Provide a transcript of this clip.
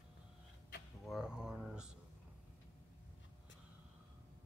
Wire harness.